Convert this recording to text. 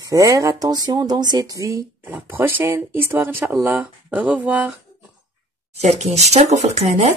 Faire attention dans cette vie. À la prochaine histoire, إن شاء الله. Au revoir. شاركين اشتركوا في القناة.